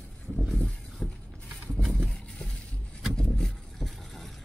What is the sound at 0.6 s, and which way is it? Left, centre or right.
Vehicle, centre.